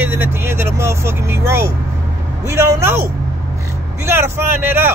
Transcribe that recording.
At the end of the motherfucking me road? We don't know. You gotta find that out.